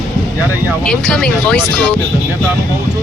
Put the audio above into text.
જ્યારે અહીંયા આવવાનું Incoming voice call. ધન્યતા અનુભવું છું.